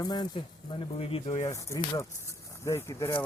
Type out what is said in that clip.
У мене були відео, я різав деякі дерева.